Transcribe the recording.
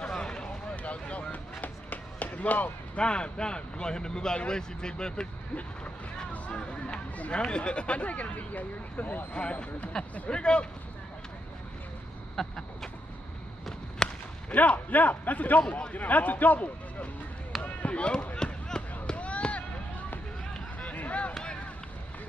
Time. You want him to move out of the way so you take better pictures? Yeah? I'm taking a video. You're good. All right. Here we go. Yeah, that's a double. That's a double. There you go.